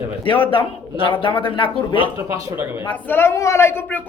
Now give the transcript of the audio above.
দেওয়ার দাম, যারা দামাদামি না করবে। মাত্র 500 টাকা ভাই। আসসালামু আলাইকুম প্রিয়।